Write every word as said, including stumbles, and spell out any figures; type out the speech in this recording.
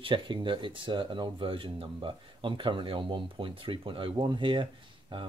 Checking that it's uh, an old version number. I'm currently on one point three point oh one here. Um,